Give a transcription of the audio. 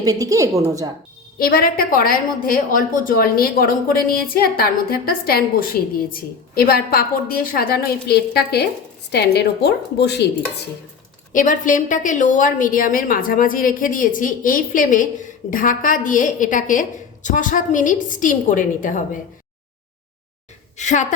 দিকে এগোনো যাক। এবার একটা কড়াইয়ের মধ্যে অল্প জল নিয়ে গরম করে নিয়েছি আর তার মধ্যে একটা স্ট্যান্ড বসিয়ে দিয়েছি। এবার পাঁপড় দিয়ে সাজানো এই প্লেটটাকে স্ট্যান্ডের ওপর বসিয়ে দিচ্ছি। এবার ফ্লেমটাকে লো আর মিডিয়ামের মাঝামাঝি রেখে দিয়েছি। এই ফ্লেমে ঢাকা দিয়ে এটাকে 6-7 মিনিট স্টিম করে নিতে হবে। 7।